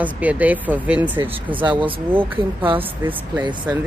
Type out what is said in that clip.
Must be a day for vintage, because I was walking past this place and